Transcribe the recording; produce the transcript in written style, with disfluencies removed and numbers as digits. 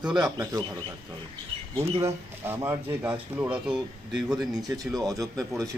হলে আপনাকেও ভালো থাকতে হবে। বন্ধুরা, আমার যে গাছগুলো ওরা তো দীর্ঘদিন নিচে ছিল, অযত্নে পড়েছিল।